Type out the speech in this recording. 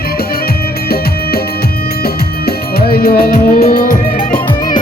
Haydi oğlum Uğur.